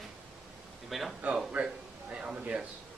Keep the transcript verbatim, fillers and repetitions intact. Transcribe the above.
Anybody know? Oh, right. I'm gonna guess.